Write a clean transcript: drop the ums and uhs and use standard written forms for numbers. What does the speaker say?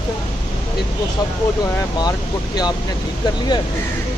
इनको सबको जो है मार कुट के आपने ठीक कर लिया है।